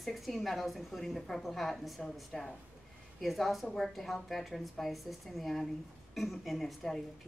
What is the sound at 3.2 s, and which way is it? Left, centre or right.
Speech, centre.